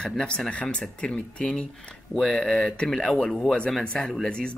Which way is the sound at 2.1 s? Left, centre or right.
Centre.